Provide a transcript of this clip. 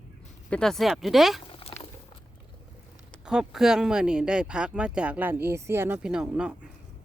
เป็นตาแซ่บอยู่เด้ ครบเครื่องเมื่อนี่ได้ผักมาจากร้านเอเชียเนาะพี่น้องเนาะ